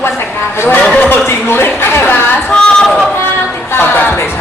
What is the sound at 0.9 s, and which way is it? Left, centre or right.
Speech, left.